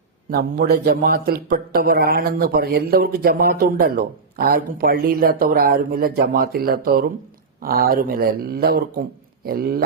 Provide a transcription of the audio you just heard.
നമ്മുടെ ജമാഅത്തിൽപ്പെട്ടവരാണെന്ന് പറഞ്ഞ് എല്ലാവർക്കും ജമാഅത്തുണ്ടല്ലോ. ആർക്കും പള്ളിയില്ലാത്തവർ ആരുമില്ല, ജമാഅത്തില്ലാത്തവരും ആരുമില്ല. എല്ലാവർക്കും എല്ലാ